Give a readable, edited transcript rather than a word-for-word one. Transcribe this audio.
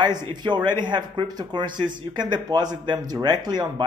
Guys, if you already have cryptocurrencies, you can deposit them directly on